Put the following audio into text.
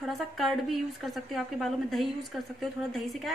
थोड़ा सा कर्ड भी यूज़ कर सकते हो, आपके बालों में दही यूज़ कर सकते हो। थोड़ा दही से क्या है।